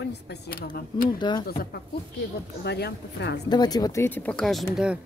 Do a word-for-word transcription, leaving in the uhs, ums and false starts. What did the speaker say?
Спасибо вам. Ну да. Что за покупки, вот вариантов разных. Давайте вот эти покажем, да.